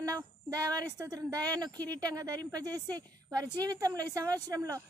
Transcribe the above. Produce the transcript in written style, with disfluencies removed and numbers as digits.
దయవారి స్తోత్రం. దయను కిరీటంగా ధరింపజేసి వారి జీవితంలో ఈ సంవత్సరంలో.